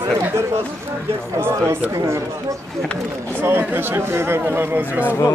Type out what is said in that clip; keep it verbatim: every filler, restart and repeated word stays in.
Sağ ol, teşekkür ederim. Allah razı olsun.